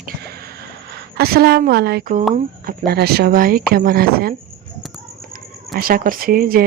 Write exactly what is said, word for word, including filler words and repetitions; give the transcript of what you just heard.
আসসালামু আলাইকুম, আপনারা সবাই কেমন আছেন? আশা করছি যে।